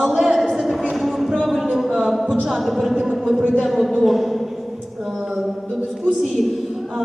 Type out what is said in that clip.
Але все-таки, думаю, правильним почати перед тим, як ми пройдемо до дискусії.